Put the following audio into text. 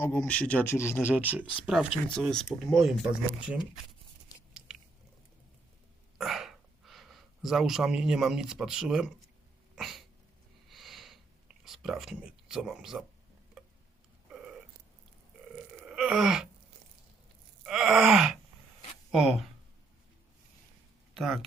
Mogą się dziać różne rzeczy. Sprawdźmy, co jest pod moim paznokciem. Za uszami nie mam nic, patrzyłem. Sprawdźmy, co mam za... O! Tak.